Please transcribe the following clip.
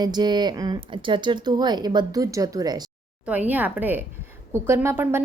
જે ચચરતું હોય એ બધું જ જતું રહેશે. તો અહીંયા આપણે કુકરમાં પણ.